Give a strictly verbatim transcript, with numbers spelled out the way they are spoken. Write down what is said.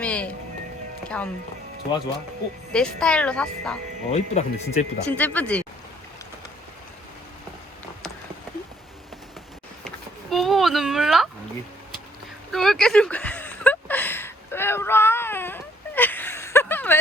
겸 좋아 좋아. 오, 내 스타일로 샀어. 어 이쁘다. 근데 진짜 이쁘다. 진짜 예쁘지? 뭐 보고 눈물 나? 여기. 너 왜 이렇게 눈 왜 울어? 왜?